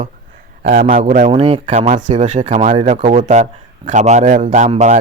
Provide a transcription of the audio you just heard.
মাগুরায় অনেক খামার ছিল, সে খামারিরা কবুতর খাবারের দাম বাড়া।